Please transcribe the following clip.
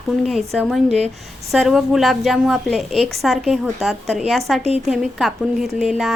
कापून घ्यायचं, म्हणजे सर्व गुलाबजामू आपले एकसारखे होतात. तर यासाठी इथे मी कापून घेतलेला.